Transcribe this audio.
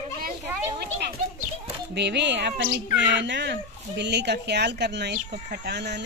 Baby अपनी ना बिल्ली का ख्याल करना, इसको फटाना।